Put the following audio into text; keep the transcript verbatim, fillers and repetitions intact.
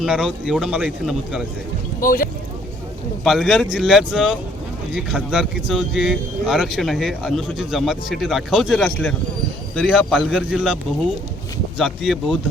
आहोत, एवढं मला इथे नमूद करायचं आहे. पालघर जिल्ह्याचं जे खासदारकीचं जे आरक्षण आहे, अनुसूचित जमातीसाठी राखीव जरी असल्या तरी हा पालघर जिल्हा बहु जातीय, बहु.